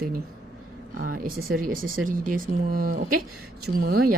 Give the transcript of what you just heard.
Ni. Aksesori-aksesori dia semua. Okey. Cuma yang